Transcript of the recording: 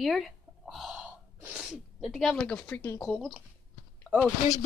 Weird. Oh, I think I have like a freaking cold. Oh, here's.